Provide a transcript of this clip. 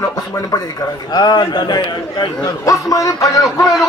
Usmani Bajayi garanke. Usmani Bajayi, kubenu